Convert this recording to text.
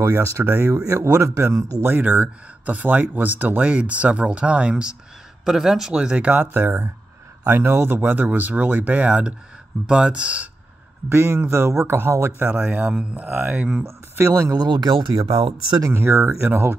Yesterday. It would have been later. The flight was delayed several times, but eventually they got there. I know the weather was really bad, but being the workaholic that I am, I'm feeling a little guilty about sitting here in a hotel.